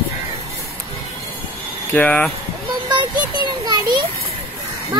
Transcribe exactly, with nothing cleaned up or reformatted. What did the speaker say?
क्या? मुंबई की गाड़ी।